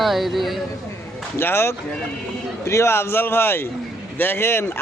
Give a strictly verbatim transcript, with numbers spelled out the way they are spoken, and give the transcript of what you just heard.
রে। যাই হোক, প্রিয় আফজাল ভাই, দেখেন।